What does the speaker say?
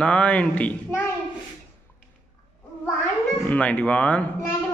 90. 91. 91.